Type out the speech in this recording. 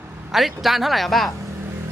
อันนี้จานเท่าไหร่ครับป้า?